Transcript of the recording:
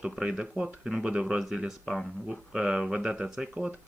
Прийде код, він буде в розділі спам. Введете цей код.